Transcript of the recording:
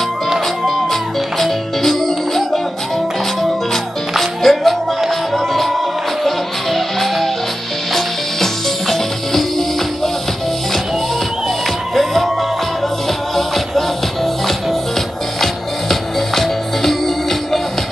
Que lo bailaba salsa. Que lo bailaba salsa.